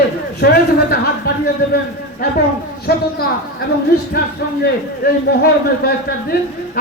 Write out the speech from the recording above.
সহযোগিতা হাত বাড়িয়ে দেবেন এবং সততা এবং নিষ্ঠার সঙ্গে এই মহরমের কয়েকটা দিন।